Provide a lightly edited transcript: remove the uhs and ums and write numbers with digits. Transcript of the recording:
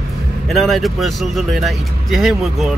Ena na etu parcel tu loi na etia he moi ghor.